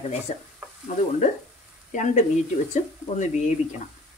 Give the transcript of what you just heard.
ഏകദേശം. അതുകൊണ്ട് 2 മിനിറ്റ് വെച്ച് ഒന്ന് വേവിക്കണം.